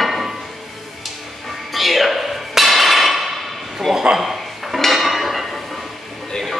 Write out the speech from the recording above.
Yeah. Come on. There you go.